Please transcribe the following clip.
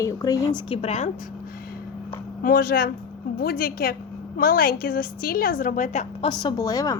Український бренд може будь-яке маленьке застілля зробити особливим.